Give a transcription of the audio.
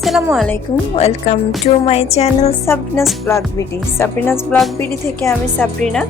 আসসালামু আলাইকুম, welcome to my channel Sabrina's blog BD. Sabrina's blog BD থেকে আমি সাবরিনা।